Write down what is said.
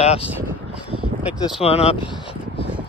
Pick this one up.